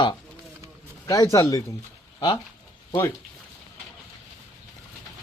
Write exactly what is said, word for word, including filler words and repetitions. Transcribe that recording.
काय चाललंय तुमचं? हा, होय.